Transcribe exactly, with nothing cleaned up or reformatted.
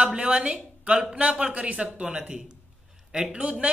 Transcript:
લેવાની કલ્પના પણ કરી શકતો નથી. એટલું જ નહીં.